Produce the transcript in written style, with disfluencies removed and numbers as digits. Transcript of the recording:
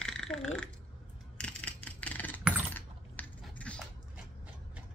சரி.